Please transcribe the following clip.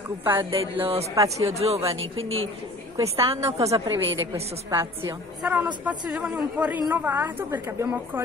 Occupa dello spazio giovani, quindi quest'anno cosa prevede questo spazio? Sarà uno spazio giovani un po' rinnovato perché abbiamo accolto